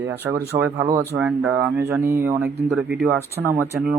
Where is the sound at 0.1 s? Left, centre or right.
Centre.